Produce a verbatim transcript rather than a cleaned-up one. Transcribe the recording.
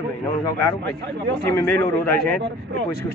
Bem, não jogaram bem. O time melhorou da gente depois que os